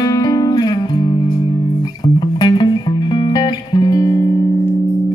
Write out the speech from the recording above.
(no speech)